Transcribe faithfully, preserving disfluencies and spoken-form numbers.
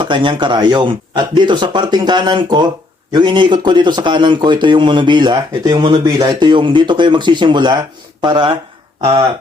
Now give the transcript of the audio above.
Kanyang karayom. At dito sa parteng kanan ko, yung iniikot ko dito sa kanan ko, ito yung monobila, ito yung monobila, ito yung dito kayo magsisimula para ah,